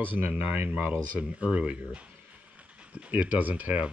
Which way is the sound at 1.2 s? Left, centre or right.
Right.